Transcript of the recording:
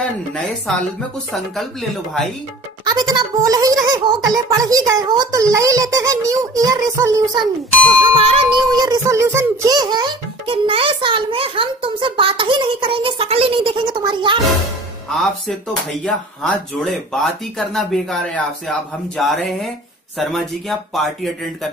नए साल में कुछ संकल्प ले लो भाई। अब इतना बोल ही रहे हो, गले पड़ ही गए हो, तो ले लेते हैं new year resolution. तो हमारा new year resolution ये है कि नए साल में हम तुमसे बात ही नहीं करेंगे, शकल ही नहीं देखेंगे तुम्हारी यार। आपसे तो भैया हाथ जोड़े बात ही करना बेकार है आपसे। अब हम जा रहे हैं शर्मा जी के यहाँ पार्टी अटेंड करने।